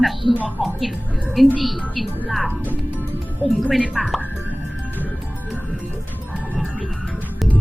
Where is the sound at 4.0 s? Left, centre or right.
Centre.